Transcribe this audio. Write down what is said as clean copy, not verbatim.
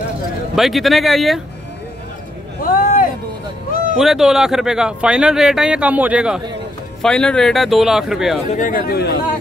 भाई कितने का है ये? पूरे 2 लाख रुपए का। फाइनल रेट है या कम हो जाएगा? फाइनल रेट है 2 लाख रुपया।